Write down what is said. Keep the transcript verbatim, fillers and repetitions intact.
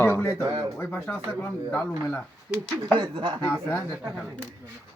ওই পাশটা আছে কোন ডালু মেলা। হ্যাঁ, আছে, হ্যাঁ, দেড় টাকা।